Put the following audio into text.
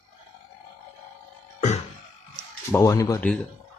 Bawah ni pun ada.